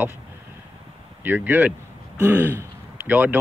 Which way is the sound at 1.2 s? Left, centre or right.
Right.